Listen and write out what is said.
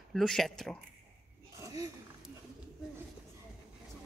Lo scettro.